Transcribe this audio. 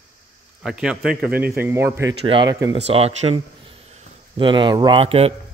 I can't think of anything more patriotic in this auction than a rocket.